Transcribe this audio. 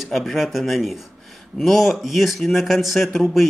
Обжата на них. Но если на конце трубы